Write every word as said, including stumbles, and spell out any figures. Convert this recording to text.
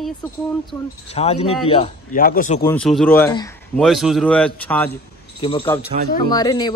ये सुकून सुन। छाछ नहीं पिया, यहाँ को सुकून सूझ रहा है, मोए सूझ रहा है छाछ कि मैं कब छाछ। हमारे।